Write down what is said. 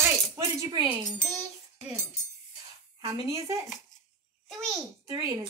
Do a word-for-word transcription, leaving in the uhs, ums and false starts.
All right, what did you bring? Three spoons. How many is it? Three. Three. And is